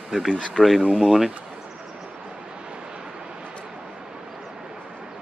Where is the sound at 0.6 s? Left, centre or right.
Right.